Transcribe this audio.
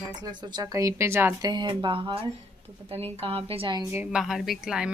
इसलिए सोचा कहीं पे जाते हैं बाहर, तो पता नहीं कहाँ पे जाएंगे। बाहर भी क्लाइमेट।